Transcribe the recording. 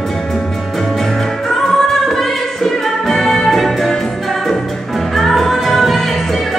I wanna wish you a Merry Christmas. I wanna wish you.